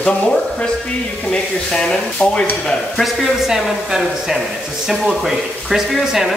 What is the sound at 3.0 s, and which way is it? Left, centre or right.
Speech, centre.